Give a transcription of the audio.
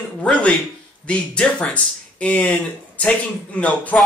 Really, the difference in taking,